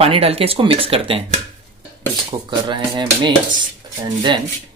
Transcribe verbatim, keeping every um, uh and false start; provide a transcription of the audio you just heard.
पानी डाल के इसको मिक्स करते हैं। इसको कर रहे हैं mix and then.